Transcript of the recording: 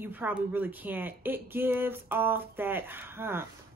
You probably really can't. It gives off that hump.